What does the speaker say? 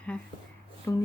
ตรง